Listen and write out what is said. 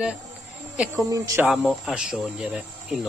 E cominciamo a sciogliere il